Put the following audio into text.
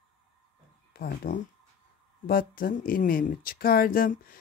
Pardon. Battım, ilmeğimi çıkardım.